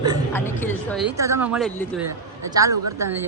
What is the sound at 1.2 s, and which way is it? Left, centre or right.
Speech, centre.